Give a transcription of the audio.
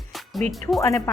મીઠું અને